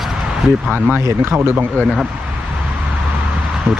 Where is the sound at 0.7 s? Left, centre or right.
Right.